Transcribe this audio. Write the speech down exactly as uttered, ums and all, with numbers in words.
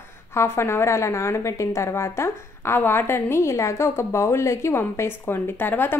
Half an hour అలా నానబెట్టిన తర్వాత ఆ వాటర్ని ఇలాగ ఒక బౌల్లోకి వంపేసుకోండి. తర్వాత.